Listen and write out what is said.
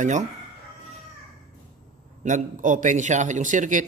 Nyo? Nag-open siya. Yung circuit.